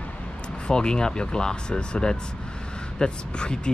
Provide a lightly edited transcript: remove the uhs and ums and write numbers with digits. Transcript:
fogging up your glasses. So that's pretty